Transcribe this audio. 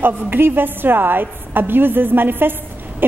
Of grievous rights abuses manifest.